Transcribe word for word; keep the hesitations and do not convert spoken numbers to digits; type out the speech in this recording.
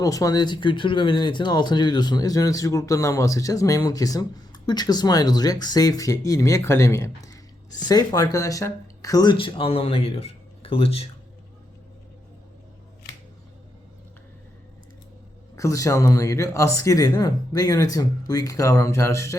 Osmanlı Devleti Kültür ve Medeniyeti'nin altıncı videosundayız. Yönetici gruplarından bahsedeceğiz. Memur kesim üç kısma ayrılacak. Seyfiye, ilmiye, kalemiye. Seyf arkadaşlar kılıç anlamına geliyor. Kılıç. Kılıç anlamına geliyor. Askeri değil mi? Ve yönetim. Bu iki kavram çağrışacak.